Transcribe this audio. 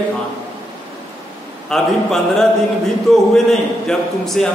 खान, अभी 15 दिन भी तो हुए नहीं जब तुमसे।